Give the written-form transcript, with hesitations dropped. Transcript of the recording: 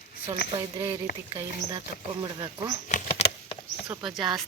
ಸ್ವಲ್ಪ ಇದ್ದರೆ ಈ ರೀತಿ ಕೈಯಿಂದ ತಕ್ಕೊಂಬಿಡ್ಬೇಕು. ಸ್ವಲ್ಪ ಜಾಸ್ತಿ.